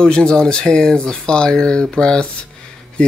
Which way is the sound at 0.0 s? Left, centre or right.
Centre.